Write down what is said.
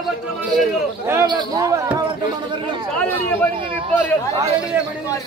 தேவர் மூவர் யாவர்க்கமானவர்களும் காலடியை பணிந்து நிற்பார்கள். காலடியை பணிந்து.